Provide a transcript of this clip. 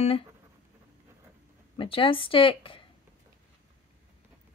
Majestic.